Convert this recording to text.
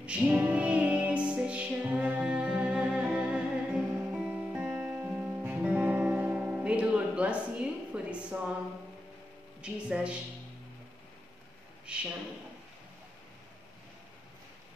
Jesus shine. May the Lord bless you for this song, Jesus Shine.